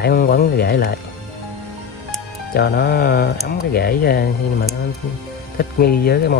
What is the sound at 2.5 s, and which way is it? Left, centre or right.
Speech, centre.